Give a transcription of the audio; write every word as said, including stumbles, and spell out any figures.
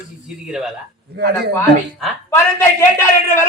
சிரிக்கிற வேலை. அட பாவி. ஆ? வரத்தை கேட்டார் என்று.